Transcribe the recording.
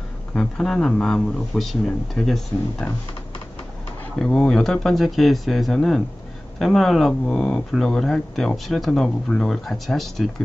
그냥 편안한 마음으로 보시면 되겠습니다. 그리고 여덟 번째 케이스에서는 femoral nerve block을 할 때 obturator nerve block을 같이 할 수도 있거든요.